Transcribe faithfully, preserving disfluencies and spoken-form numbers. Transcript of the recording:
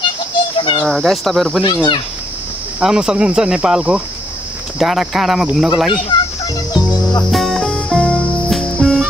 Guys तपाईँहरू पनि आउनु सक्नुहुन्छ नेपालको डाँडा काँडामा घुम्नको लागि।